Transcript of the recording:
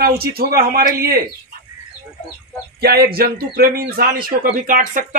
उचित होगा हमारे लिए? क्या एक जंतु प्रेमी इंसान इसको कभी काट सकता?